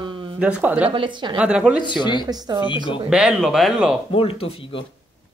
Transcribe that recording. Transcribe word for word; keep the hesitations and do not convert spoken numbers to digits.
Della squadra? Della collezione. Ah, della collezione. Sì. Figo. Questo, questo qui. Bello, bello. Molto figo.